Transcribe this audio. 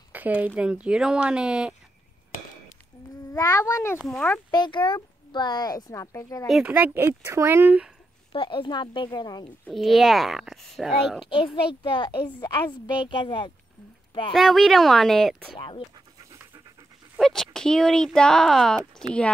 Okay, then you don't want it. That one is more bigger, but it's not bigger than... It's like a twin. But it's not bigger than... Yeah, so... Like, it's like it's as big as a bed. So we don't want it. Yeah, we... Which cutie dog do you have?